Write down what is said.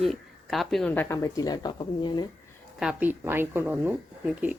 കാപ്പിയൊന്നും ഉണ്ടാക്കാൻ പറ്റില്ല കേട്ടോ. അപ്പം ഞാൻ കാപ്പി വാങ്ങിക്കൊണ്ട് വന്നു. എനിക്ക്.